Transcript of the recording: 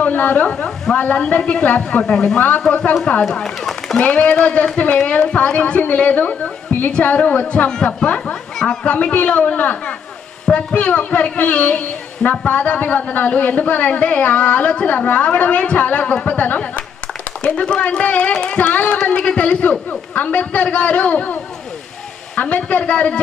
ఉన్నారో వాళ్ళందరికీ క్లాప్స్ కొట్టండి. మా కోసం కాదు, మేమేదో జస్ట్ మేమేదో సాధించింది లేదు, పిలిచారు వచ్చాం తప్ప. ఆ కమిటీలో ఉన్న ప్రతి ఒక్కరికి నా పాదాభివందనాలు. ఎందుకనంటే ఆ ఆలోచన రావడమే చాలా గొప్పతనం. ఎందుకు అంటే చాలా మందికి తెలుసు అంబేద్కర్ గారు.